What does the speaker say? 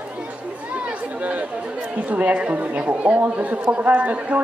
Piste ouverte au numéro 11 de ce programme, Chloé.